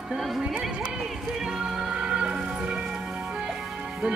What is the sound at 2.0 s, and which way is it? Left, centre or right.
Music, right.